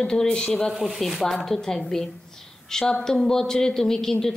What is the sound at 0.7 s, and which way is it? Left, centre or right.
Speech, centre.